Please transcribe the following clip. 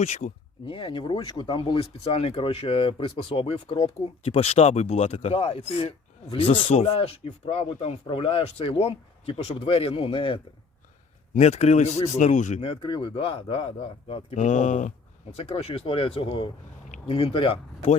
Ручку. Ні, не в ручку, там були спеціальні, короче, приспособи в коробку. Типа штаби була така. Да, і ти вліво Засов. Вставляєш і вправо там вправляєш цей лом, типу, щоб двері, ну, не это, Не відкрились не вибили, снаружи. Не відкрили, да, такий прикол був. Ну, це, короче, історія цього інвентаря.